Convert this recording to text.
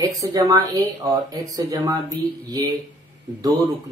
X जमा a और x जमा b ये दो।